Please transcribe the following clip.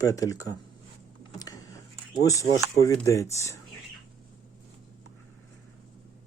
Петелька. Ось ваш повідець.